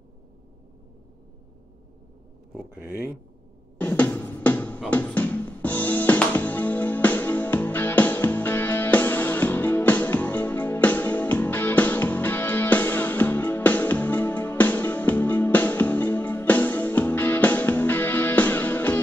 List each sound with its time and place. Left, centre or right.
2.5 s speech: right
3.7 s music: centre